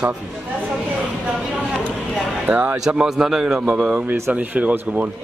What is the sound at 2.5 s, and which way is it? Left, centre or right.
Speech, right.